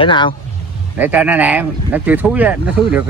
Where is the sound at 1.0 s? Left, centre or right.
Centre.